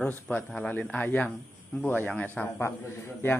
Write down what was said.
Terus buat halalin ayang. Mbu ayangnya siapa? Yang.